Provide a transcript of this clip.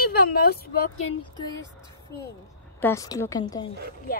The most looking goodest thing. Best looking thing. Yeah.